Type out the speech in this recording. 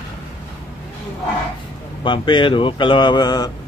Funfair tu kalau.